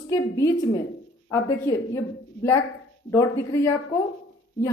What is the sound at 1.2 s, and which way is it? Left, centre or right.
Speech, centre.